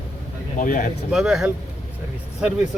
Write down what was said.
Bhavya health. Bhavya health services.